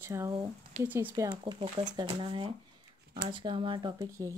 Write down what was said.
अच्छा हो, किस चीज़ पे आपको फोकस करना है। आज का हमारा टॉपिक यही।